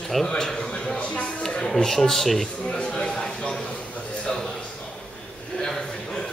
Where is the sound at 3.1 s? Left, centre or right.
Centre.